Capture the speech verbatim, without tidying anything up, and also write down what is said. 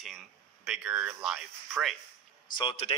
Bigger live prey. So today.